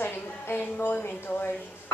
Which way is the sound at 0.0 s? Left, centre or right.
Left.